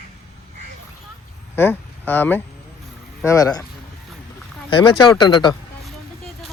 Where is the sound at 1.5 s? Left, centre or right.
Centre.